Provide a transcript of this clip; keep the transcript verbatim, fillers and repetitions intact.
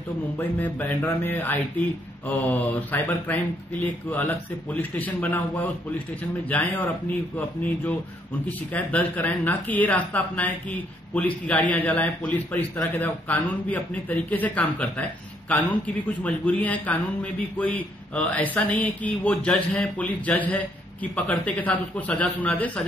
तो मुंबई में बांद्रा में I T cyber crime के लिए एक अलग से पुलिस स्टेशन बना हुआ है, उस पुलिस स्टेशन में जाएं और अपनी अपनी जो उनकी शिकायत दर्ज कराएं, ना कि ये रास्ता अपनाएं कि पुलिस की गाड़ियां जलाएं, पुलिस पर इस तरह के। कानून भी अपने तरीके से काम करता है, कानून की भी कुछ मजबूरियां हैं। कानून में भी कोई ऐसा नहीं है कि वो जज है, पुलिस जज है कि पकड़ते के साथ उसको सजा सुना दे। सजा।